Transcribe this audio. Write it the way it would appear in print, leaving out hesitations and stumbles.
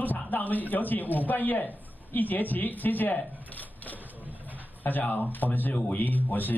出场，让我们有请伍冠彦、易桀齐，谢谢。大家好，我们是五一，我是。